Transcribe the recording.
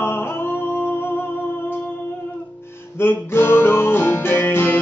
The good old days.